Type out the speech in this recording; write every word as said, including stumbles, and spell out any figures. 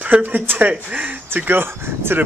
Perfect day to go to the